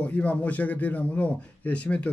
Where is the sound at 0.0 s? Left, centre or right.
Left.